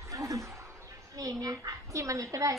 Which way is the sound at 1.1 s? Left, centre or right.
Right.